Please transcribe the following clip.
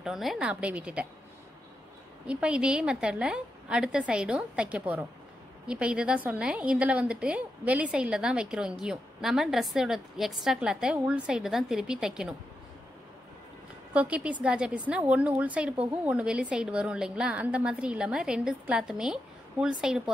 நான் அப்படியே விட்டுட்டேன். இப்போ இதே மெத்தடில் அடுத்த சைடும் தைக்க போகிறோம். இப்போ இதுதான் சொன்னேன், இதில் வந்துட்டு வெளி சைடில் தான் வைக்கிறோம். இங்கேயும் நம்ம ட்ரெஸ்ஸோட எக்ஸ்ட்ரா கிளாத்தை உள் சைடு தான் திருப்பி தைக்கணும். கொக்கி பீஸ் காஜா பீஸ்னால் ஒன்று உள் சைடு போகும், ஒன்று வெளி சைடு வரும் இல்லைங்களா? அந்த மாதிரி இல்லாமல் ரெண்டு கிளாத்துமே உள் சைடு.